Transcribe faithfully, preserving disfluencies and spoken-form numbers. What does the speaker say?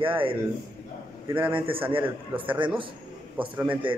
Ya el, primeramente sanear el, los terrenos, posteriormente.